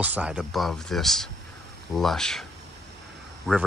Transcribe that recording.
Hillside above this lush river.